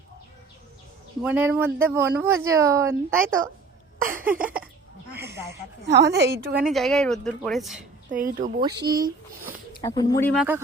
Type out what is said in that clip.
বনের মধ্যে বনভোজন, তাই তো? আমাদের এইটুখানি জায়গায় রোদ্দুর পড়েছে, তো এইটু বসি এখন মুড়ি মাখা।